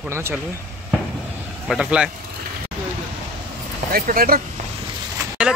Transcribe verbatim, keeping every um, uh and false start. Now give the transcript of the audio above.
फोड़ना चालू है। Butterfly. Tight tight रख।